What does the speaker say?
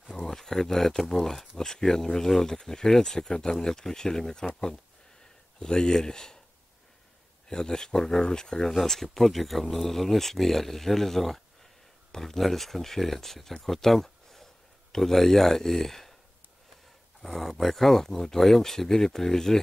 Вот, когда это было в Москве на международной конференции, когда мне отключили микрофон за ересь. Я до сих пор горжусь как гражданским подвигом, но надо мной смеялись. Железова прогнали с конференции. Так вот там, туда я и Байкалов, мы вдвоем в Сибири привезли.